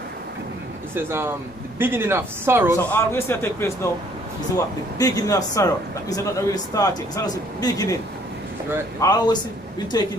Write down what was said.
It says the beginning of sorrows. So all we see take place now is what? The beginning of sorrow. That means it's not really starting. It's not just the beginning. Right. Always we taking.